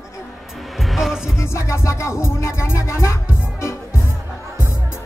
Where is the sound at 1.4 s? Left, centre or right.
Left.